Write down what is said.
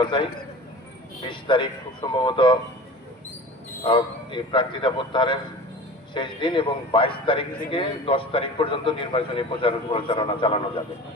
চাই। 20 তারিখ খুব সম্ভবত এই প্রার্থিতা প্রত্যাহারের শেষ দিন এবং 22 তারিখ থেকে 10 তারিখ পর্যন্ত নির্বাচনী প্রচারণা চালানো যাবে।